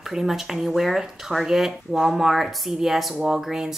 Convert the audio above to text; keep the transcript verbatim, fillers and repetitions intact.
Pretty much anywhere: Target, Walmart, C V S, Walgreens.